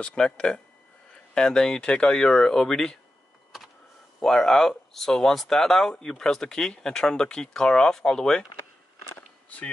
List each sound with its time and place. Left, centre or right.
0.0 s speech: centre
4.2 s speech: centre